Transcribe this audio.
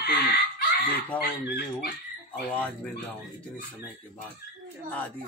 देखा हो, मिले हो और आज मिल रहा हूँ इतने समय के बाद। आदि।